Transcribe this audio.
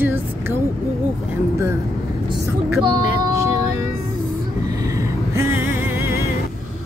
Just go off and the soccer matches.